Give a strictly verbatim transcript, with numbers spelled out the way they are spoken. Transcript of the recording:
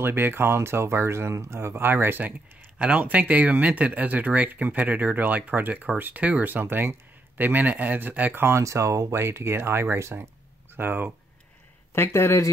Be a console version of iRacing. I don't think they even meant it as a direct competitor to like Project Cars two or something. They meant it as a console way to get iRacing. So take that as you